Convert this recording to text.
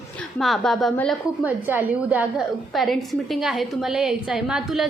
मा, बाबा, मला खूप मज्जा आली. उद्या पॅरेंट्स मीटिंग आहे, तुम्हाला यायचं आहे. मा, तुला.